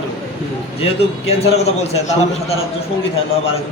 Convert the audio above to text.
যেহেতু ক্যান্সারের কথা বলছেন, তাহলে আপনার সাথে আর একজন সঙ্গী থাকলো বা আরেকজন।